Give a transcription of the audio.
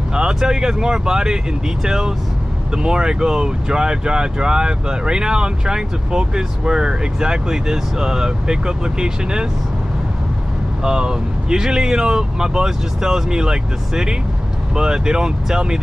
I'll tell you guys more about it in details the more I go drive, drive, drive. But right now I'm trying to focus where exactly this pickup location is. Usually, you know, my boss just tells me like the city, but they don't tell me.